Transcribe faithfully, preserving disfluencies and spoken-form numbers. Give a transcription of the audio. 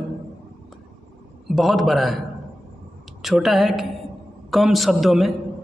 बहुत बड़ा है, छोटा है कि कम शब्दों में।